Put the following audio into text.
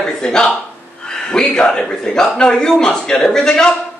Everything up. We got everything up. Now you must get everything up.